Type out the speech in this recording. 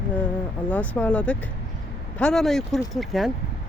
Allah'a ısmarladık. Tarhanayı kuruturken.